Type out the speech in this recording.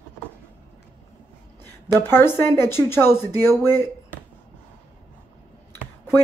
The person that you chose to deal with, Queen